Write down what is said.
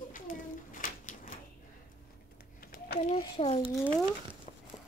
I'm gonna show you.